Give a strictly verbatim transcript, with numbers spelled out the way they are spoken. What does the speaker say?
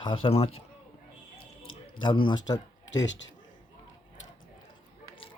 হাঁসা মাছ, দারুণ মাছটার টেস্ট।